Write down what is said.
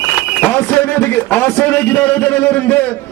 ASM gider ödemelerinde.